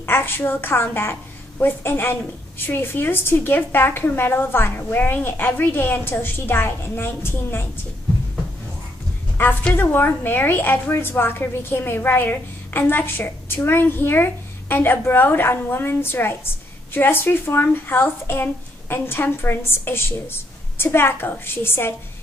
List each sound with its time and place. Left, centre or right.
0.0 s a woman's voice: left
9.4 s a woman's voice: left